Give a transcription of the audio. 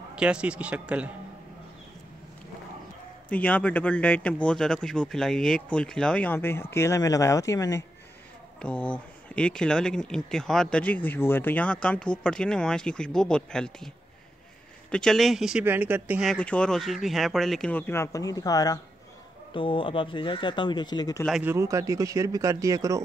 कैसी इसकी शक्ल है। तो यहाँ पे डबल डाइट ने बहुत ज़्यादा खुशबू फैलाई हुई है। एक फूल खिला हुआ यहाँ पे, अकेला मैं लगाया हुआ था मैंने, तो एक खिला हुआ, लेकिन इंतहा दर्जे की खुशबू है। तो यहाँ कम धूप पड़ती है ना, वहाँ इसकी खुशबू बहुत फैलती है। तो चलें इसी पे एंड करते हैं। कुछ और रोसेज भी हैं पड़े, लेकिन वो भी मैं आपको नहीं दिखा रहा। तो अब आपसे इजाज़त चाहता हूँ, वीडियो अच्छी लगी तो लाइक ज़रूर कर दिया करो, शेयर भी कर दिया करो।